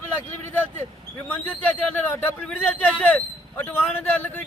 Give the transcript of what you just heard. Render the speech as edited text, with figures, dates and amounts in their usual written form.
లక్షలు విడుదల మంజూరు చేసి అన్నారు. ఆ డబ్బులు విడుదల చేసి అటు వాహనదారులకు.